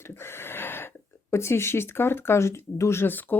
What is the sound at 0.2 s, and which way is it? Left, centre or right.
Gasp, left.